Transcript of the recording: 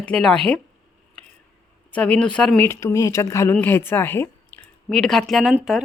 घातलेलं आहे. चवीनुसार मीठ तुम्ही ह्याच्यात घालून घ्यायचं आहे. मीठ घातल्यानंतर.